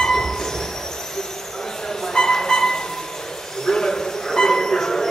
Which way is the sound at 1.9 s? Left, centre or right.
Centre.